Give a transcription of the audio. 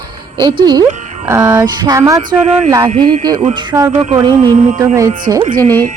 এটি শ্যামাচরণ লাহিড়ীকে উৎসর্গ করে নির্মিত হয়েছে, যিনি